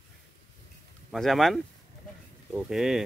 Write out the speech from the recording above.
Masih aman? Oke.